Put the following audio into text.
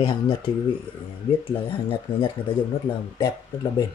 Hàng Nhật thì quý vị biết là cái hàng Nhật, người Nhật người ta dùng rất là đẹp, rất là bền.